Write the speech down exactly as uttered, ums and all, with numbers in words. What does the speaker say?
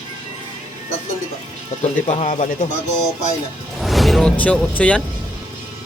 Tatlong di pa. Tatlong di pa haba nito. Bago pain na. Pero otso, otso yan.